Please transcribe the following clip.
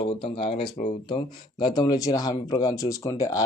ప్రభుత్వం కాంగ్రెస్ ప్రభుత్వం గతంలో ఇచ్చిన హామీ ప్రకారం చూసుకుంటే.